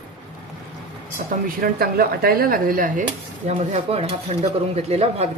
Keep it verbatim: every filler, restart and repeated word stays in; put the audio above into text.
आता मिश्रण चांगलं आटायला लागलेलं आहे. यामध्ये आपण हा थंड करून घेतलेला भात.